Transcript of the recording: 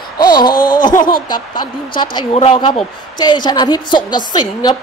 โอ้โหกัปตันทีมชาติไทยของเราครับผมเจชนาธิปสรงกระสินธ์ครับ